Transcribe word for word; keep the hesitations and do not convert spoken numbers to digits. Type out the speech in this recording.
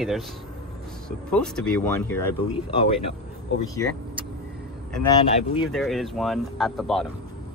There's supposed to be one here, I believe. Oh wait, no, over here. And then I believe there is one at the bottom.